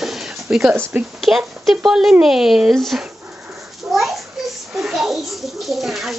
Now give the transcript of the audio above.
We got spaghetti bolognese. Why is the spaghetti sticking out?